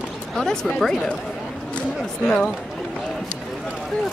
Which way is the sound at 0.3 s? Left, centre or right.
Centre.